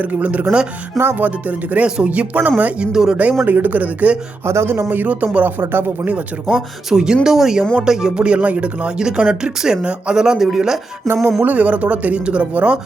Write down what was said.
விழுந்திருக்குன்னு நான் பார்த்து தெரிஞ்சுக்கிறேன். ஸோ இப்போ நம்ம இந்த ஒரு டைமண்டை எடுக்கிறதுக்கு, அதாவது நம்ம 29 ஆஃபரை டாப் பண்ணி வச்சுருக்கோம். ஸோ இந்த ஒரு எமௌண்ட்டை எப்படியெல்லாம் எடுக்கலாம், இதுக்கான ட்ரிக்ஸ் என்ன, அதெல்லாம் இந்த வீடியோவில் நம்ம முழு விவரத்தோட தெரிஞ்சுக்கிற போகிறோம்.